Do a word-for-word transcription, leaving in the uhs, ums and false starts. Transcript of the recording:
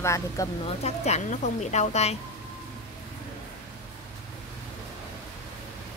Vào thì cầm nó chắc chắn, nó không bị đau tay.